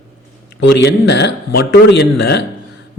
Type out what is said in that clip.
ஒரு எண்ணை மற்றொரு எண்ணை.